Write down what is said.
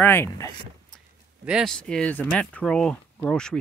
Grind. This is a Metro grocery.